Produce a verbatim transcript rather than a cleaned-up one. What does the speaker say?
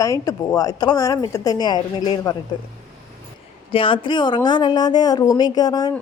കഴിഞ്ഞിട്ട് പോവാ, ഇത്ര നേരം മുറ്റത്ത് തന്നെ ആയിരുന്നില്ലേ എന്ന് പറഞ്ഞിട്ട്. രാത്രി ഉറങ്ങാനല്ലാതെ റൂമിൽ കയറാൻ.